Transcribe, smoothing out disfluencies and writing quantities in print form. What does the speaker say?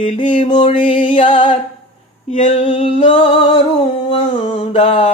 மொழியார் எல்லோரும் வந்தார்.